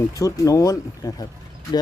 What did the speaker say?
ชุดโน้นนะครับ